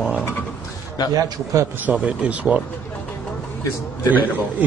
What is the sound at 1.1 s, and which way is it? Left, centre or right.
Speech, right.